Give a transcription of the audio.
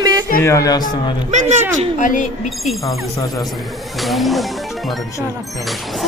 İyi Ali açtın hadi. Ben de açayım. Ali bitti. Kaldıysa açarsın. Çıkmadı bir şey. Yavaş.